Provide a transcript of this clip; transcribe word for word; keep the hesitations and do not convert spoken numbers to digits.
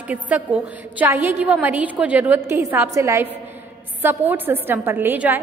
चिकित्सक को चाहिए कि वह मरीज को जरूरत के हिसाब से life support system पर ले जाए।